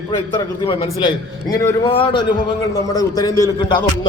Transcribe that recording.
ഇപ്പോഴും ഇത്ര കൃത്യമായി മനസ്സിലായി. ഇങ്ങനെ ഒരുപാട് അനുഭവങ്ങൾ നമ്മുടെ ഉത്തരേന്ത്യയിലൊക്കെ ഉണ്ട്. അതൊന്ന്.